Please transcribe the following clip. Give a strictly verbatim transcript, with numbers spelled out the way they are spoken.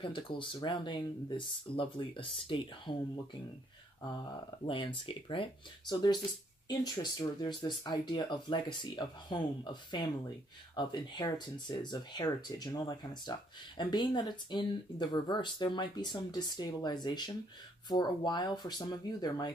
Pentacles surrounding this lovely estate home looking uh, landscape, right? So there's this interest, or there's this idea of legacy, of home, of family, of inheritances, of heritage, and all that kind of stuff. And being that it's in the reverse, there might be some destabilization for a while. For some of you, there might